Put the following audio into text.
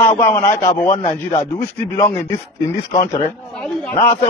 Na-agwa m na anyị ka bụ one Nigeria. Do we still belong in this country? Na-asị.